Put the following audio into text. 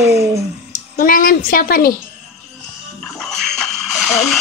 Menangan siapa nih?